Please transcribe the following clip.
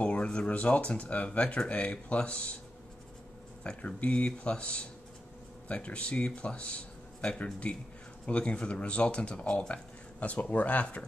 For the resultant of vector A plus vector B plus vector C plus vector D. We're looking for the resultant of all that. That's what we're after.